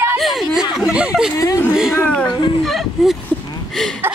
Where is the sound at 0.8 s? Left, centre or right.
Centre.